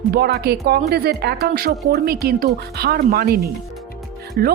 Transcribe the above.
বরাকে কংগ্রেসের একাংশ কর্মী কিন্তু হার মানেনি।